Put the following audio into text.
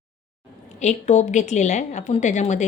एक टोप घेतलेला आहे आपण, त्याच्यामध्ये.